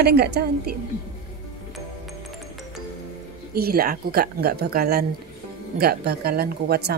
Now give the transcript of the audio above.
Ada nggak cantik. Ih lah, aku nggak bakalan kuat sama.